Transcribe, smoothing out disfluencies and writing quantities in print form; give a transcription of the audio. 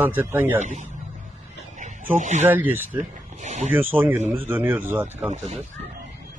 Antep'ten geldik. Çok güzel geçti. Bugün son günümüz, dönüyoruz artık Antep'e.